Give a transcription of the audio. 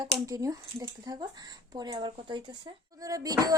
Continue দেখতে থাকো, পরে আবার কথা হইতেছে। বন্ধুরা, ভিডিও।